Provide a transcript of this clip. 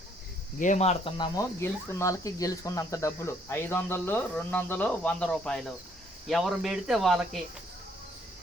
Game ఆడుతున్నాము. గెలుచుకున్న వాళ్ళకి గెలుచుకున్నంత డబ్బులు 500, 200, 100 రూపాయలు. ఎవరు పెడితే వాళ్ళకి.